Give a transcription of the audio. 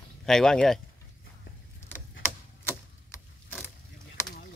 Hay quá anh ơi.